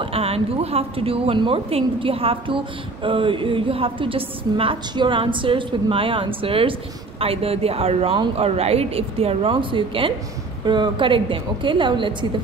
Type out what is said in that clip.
And you have to do one more thing, that you have to just match your answers with my answers. Either they are wrong or right. If they are wrong, so you can correct them. Okay, now let's see the